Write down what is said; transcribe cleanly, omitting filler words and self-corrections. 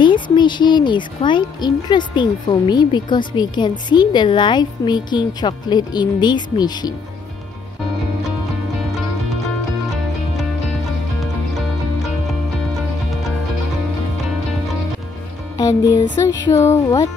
This machine is quite interesting for me because we can see the live making chocolate in this machine. And they also show what